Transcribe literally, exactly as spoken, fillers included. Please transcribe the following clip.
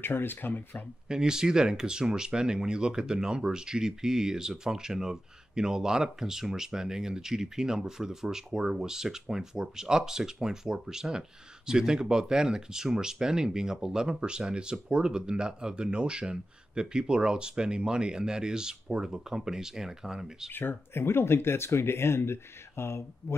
Return is coming from. And you see that in consumer spending. When you look at the numbers, G D P is a function of, you know, a lot of consumer spending, and the G D P number for the first quarter was six point four percent, up six point four percent. So you Mm-hmm. think about that, and the consumer spending being up eleven percent, it's supportive of the, of the notion that people are out spending money, and that is supportive of companies and economies. Sure. And we don't think that's going to end. Uh,